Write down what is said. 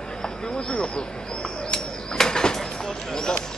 Приложи его просто. Ну да.